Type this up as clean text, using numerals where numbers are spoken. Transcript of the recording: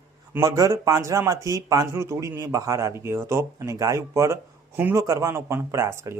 મગર પાંજરામાંથી પાંજરું તોડીને બહાર આવી ગયો હતો અને ગાય ઉપર હુમલો કરવાનો પણ પ્રયાસ કર્યો.